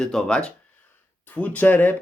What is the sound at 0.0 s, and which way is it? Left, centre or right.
Speech, centre.